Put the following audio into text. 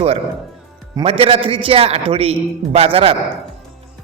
मध्यरात्रीच्या आठवडी बाजारात.